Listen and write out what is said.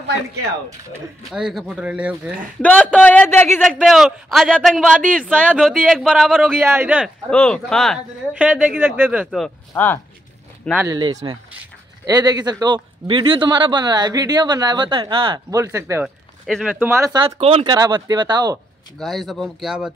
पहन के आओ। एक फोटो ले ले। ओके। दोस्तों ये देख ही सकते हो आज आतंकवादी शायद होती एक बराबर हो गया इधर। ओ हाँ ये देख ही सकते हो दोस्तों। हाँ ना ले ले इसमें, ये देख ही सकते हो वीडियो तुम्हारा बन रहा है, वीडियो बन रहा है, बता। हाँ बोल सकते हो इसमें तुम्हारे साथ कौन करा बत्ती बताओ। गाइस अब हम क्या।